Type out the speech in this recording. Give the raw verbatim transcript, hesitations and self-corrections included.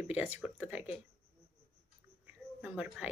বিরাজ করতে থাকে। Number five.